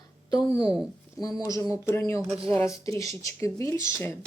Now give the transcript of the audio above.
Тому ми можемо про нього зараз трішечки більше.